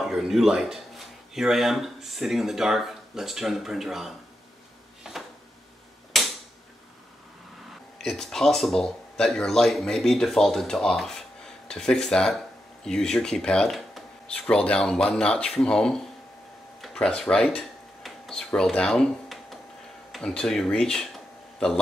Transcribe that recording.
Your new light. Here I am, sitting in the dark. Let's turn the printer on. It's possible that your light may be defaulted to off. To fix that, use your keypad, scroll down one notch from home, press right, scroll down until you reach the